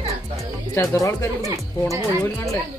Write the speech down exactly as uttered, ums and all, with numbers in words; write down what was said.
ചതറ ആൾക്കാർ കൊടുക്കും. പോണ പോയി പോലും കാണില്ലേ.